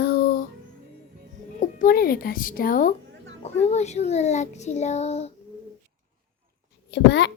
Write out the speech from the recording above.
উপরের গাছটাও খুব সুন্দর লাগছিল। এবার।